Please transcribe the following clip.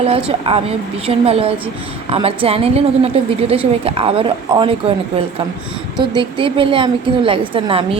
ভালো আছো, আমিও ভীষণ ভালো আছি। আমার চ্যানেলে নতুন একটা ভিডিওতে সবাইকে আবারও অনেক অনেক welcome. তো দেখতেই পেলে আমি কিন্তু লাগেজটা নামিয়ে।